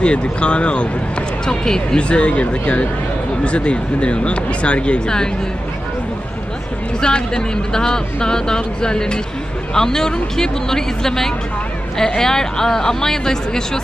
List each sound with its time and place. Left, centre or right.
0.0 s speech: left
1.4 s speech: centre
2.0 s speech: left
7.0 s speech: centre